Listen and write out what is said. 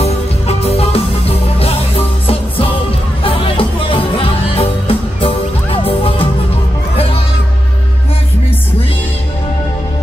Hraj, srdcom, hraj, hraj, hraj, nech myslí.